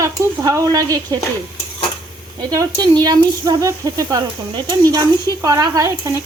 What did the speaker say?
খুব ভালো লাগে খেতে। এটা হচ্ছে নিরামিষভাবে খেতে পারো তোমরা, এটা নিরামিষই করা হয় এখানে।